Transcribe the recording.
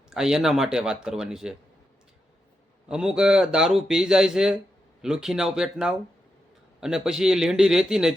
આ એના માટે વાત કરવાની છે. અમુક દારૂ પી જાય છે લુખીનાવ પેટનાવ, અને પછી લીંડી રહેતી નથી.